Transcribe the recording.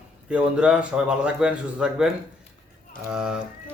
প্রিয় বন্ধুরা, সবাই ভালো থাকবেন, সুস্থ থাকবেন।